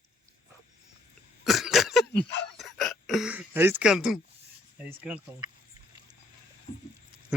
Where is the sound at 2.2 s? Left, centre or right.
Left.